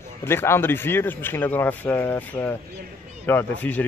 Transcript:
Het ligt aan de rivier, dus misschien dat we nog even ja, de vieze.